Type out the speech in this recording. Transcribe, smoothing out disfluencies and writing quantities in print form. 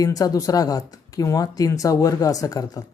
3चा दुसरा घात किंवा 3चा वर्ग असं करतात.